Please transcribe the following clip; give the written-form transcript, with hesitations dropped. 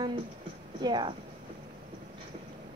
Yeah.